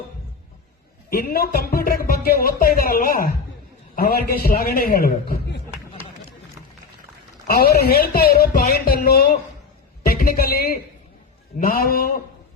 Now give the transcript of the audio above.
ಇನ್ನು ಕಂಪ್ಯೂಟರ್ ಬಗ್ಗೆ ಓದ್ತಾ ಇದಾರಲ್ವಾ, ಅವರಿಗೆ ಶ್ಲಾಘನೆ ಹೇಳಬೇಕು. ಅವರು ಹೇಳ್ತಾ ಇರೋ ಪಾಯಿಂಟ್ ಅನ್ನು ಟೆಕ್ನಿಕಲಿ ನಾವು.